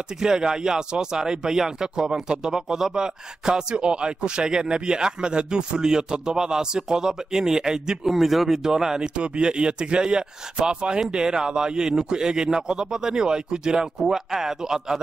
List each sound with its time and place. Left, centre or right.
0.2 s speech: centre
8.0 s speech: centre